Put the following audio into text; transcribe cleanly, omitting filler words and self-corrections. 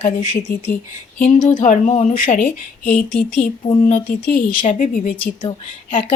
একাদশী তিথি। হিন্দু ধর্ম অনুসারে এই তিথি পুণ্যতিথি হিসাবে বিবেচিত।